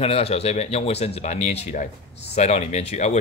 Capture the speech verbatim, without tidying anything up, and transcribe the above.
看得到小碎片，用卫生纸把它捏起来，塞到里面去啊。